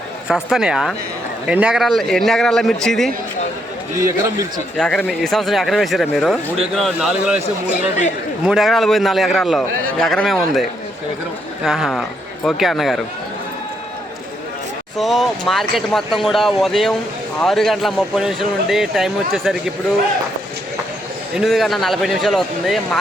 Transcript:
సస్తానయా? ఎన్ని ఎకరాల మిర్చి ఇది? ఇది ఎకరం మిర్చి. ఎకరం. ఈ సంవత్సరం ఎకరం వేసారా మీరు? 3 ఎకరాలు, 4 ఎకరాలు వేస్తే 3 ఎకరాలు పోయింది. 3 ఎకరాలు పోయింది, 4 ఎకరాల్లో ఎకరమే ఉంది. ఒక ఎకరం. ఆహా, ఓకే అన్నగారు. సో మార్కెట్ మొత్తం కూడా ఉదయం 6 గంటల 30 నిమిషాల నుండి టైం వచ్చేసరికి ఇప్పుడు 8 గంటల 40 నిమిషాలు అవుతుంది.